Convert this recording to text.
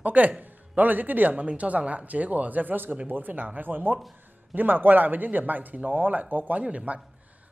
Ok, đó là những cái điểm mà mình cho rằng là hạn chế của Zephyrus G14 phiên bản 2021. Nhưng mà quay lại với những điểm mạnh thì nó lại có quá nhiều điểm mạnh.